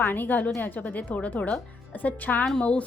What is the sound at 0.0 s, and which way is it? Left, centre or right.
A woman's voice, left.